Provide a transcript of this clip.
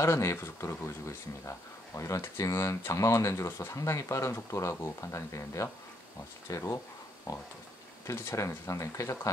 빠른 AF 속도를 보여주고 있습니다. 이런 특징은 장망원 렌즈로서 상당히 빠른 속도라고 판단이 되는데요. 실제로 필드 촬영에서 상당히 쾌적한.